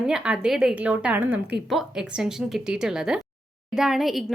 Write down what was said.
അതേ ഡേറ്റിലോട്ടാണ് നമുക്കിപ്പോൾ എക്സ്റ്റൻഷൻ കിട്ടിയിട്ടുള്ളത്. ഇതാണ്.